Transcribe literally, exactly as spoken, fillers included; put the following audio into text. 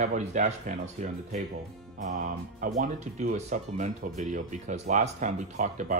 I have all these dash panels here on the table. Um, I wanted to do a supplemental video because last time we talked about